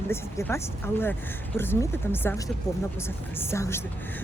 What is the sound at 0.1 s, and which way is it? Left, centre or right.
Speech, centre.